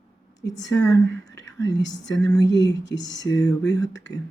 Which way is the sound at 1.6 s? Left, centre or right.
Left.